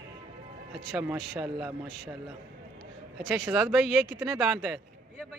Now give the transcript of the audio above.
अच्छा माशाल्लाह माशाल्लाह। अच्छा शहजाद भाई, ये कितने दांत है? ये।